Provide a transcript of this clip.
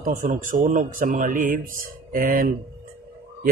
Itong sunog-sunog sa mga leaves and